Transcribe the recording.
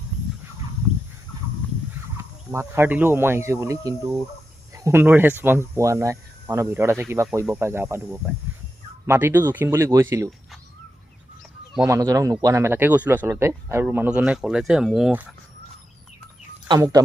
মাতষাৰ দিলোঁ মই আহিছোঁ বুলি, কিন্তু কোনো ৰেচপঞ্চ পোৱা নাই। মানুহ ভিতৰত আছে, কিবা কৰিব পাৰে, গা পা ধুব পাৰে। মাটিটো জুখিম বুলি গৈছিলোঁ। মই মানুহজনক নোকোৱা নেমেলাকৈ গৈছিলোঁ আচলতে, আৰু মানুহজনে ক'লে যে মোৰ আমুক।